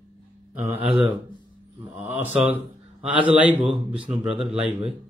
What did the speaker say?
आज लाइभ हो Vishnu brother, live है।